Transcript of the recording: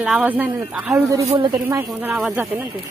आवाज नाही ना जात. हळू जरी बोललं तरी माईक मधून आवाज जाते ना ते.